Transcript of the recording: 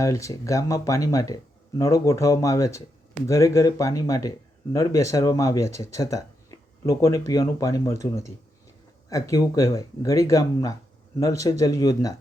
આવેલ છે. ગામમાં પાણી માટે નળો ગોઠવવામાં આવ્યા છે. ઘરે ઘરે પાણી માટે નળ બેસાડવામાં આવ્યા છે, છતાં લોકોને પીવાનું પાણી મળતું નથી. આ કેવું કહેવાય? ગડી ગામના નલ સે જલ યોજના.